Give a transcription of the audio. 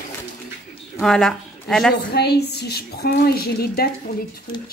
Voilà. Je raye si je prends et j'ai les dates pour les trucs.